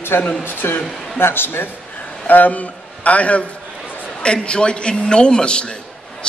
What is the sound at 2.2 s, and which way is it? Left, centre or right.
A man's voice, left.